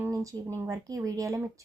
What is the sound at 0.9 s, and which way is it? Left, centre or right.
Speech, right.